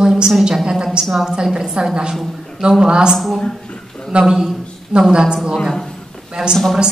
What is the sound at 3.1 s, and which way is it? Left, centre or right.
Speech, centre.